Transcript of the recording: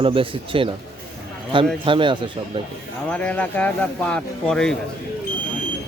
বেশিচ্ছে না, থামে আছে সব নাকি? আমার এলাকায় পাট পরেই বেশি।